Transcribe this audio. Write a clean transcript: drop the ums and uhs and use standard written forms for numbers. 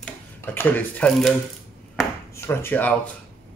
Achilles tendon, stretch it out.